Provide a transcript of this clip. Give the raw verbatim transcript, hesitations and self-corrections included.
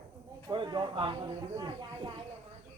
ก็ยอมอ่างกันเลย ยายยาย